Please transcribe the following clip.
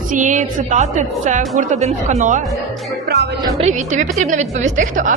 Цієї цитати це гурт "Один в каное". Правильно. Привіт, тобі потрібно відповісти, хто